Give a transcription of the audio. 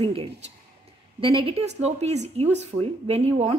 Edge. The negative slope is useful when you want.